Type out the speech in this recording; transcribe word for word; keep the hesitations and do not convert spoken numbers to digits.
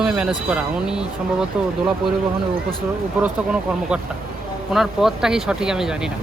Manage করা। উনি সম্ভবত দোলা পরিবহনের উপরস্থ কোনো কর্মকর্তা। ওনার পদটা কি সঠিক আমি জানি না।